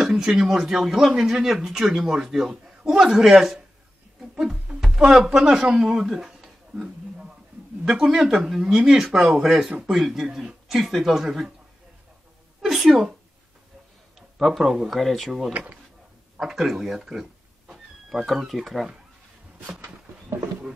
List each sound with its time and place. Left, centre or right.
0.0 s speech: centre
2.5 s a sound: centre
3.0 s speech: centre
4.2 s music: centre
4.9 s speech: centre
6.7 s a sound: centre
7.8 s speech: centre
12.6 s speech: centre
14.4 s speech: centre
15.5 s speech: right
16.3 s a sound: centre
18.5 s speech: centre